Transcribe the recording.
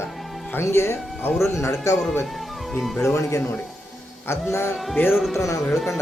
ಹಾಗೆ ಅವರಲ್ಲಿ ನಡ್ಕ ಬರಬೇಕು ನಿನ್ನ ಬೆಳವಣಿಗೆ ನೋಡಿ. ಅದನ್ನ ಬೇರೆಯವ್ರ ಹತ್ರ ನಾವು ಹೇಳ್ಕೊಂಡು.